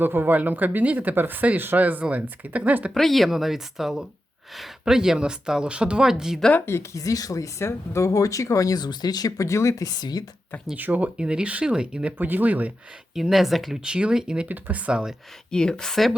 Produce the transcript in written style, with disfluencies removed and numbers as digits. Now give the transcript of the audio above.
В овальному кабінеті тепер все рішає Зеленський. Так, знаєте, приємно навіть стало. Приємно стало, що два діда, які зійшлися, довгоочікувані зустрічі, поділити світ, так нічого і не рішили, і не поділили, і не заключили, і не підписали. І все.